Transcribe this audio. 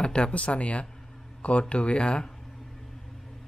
Ada pesan ya, kode WA.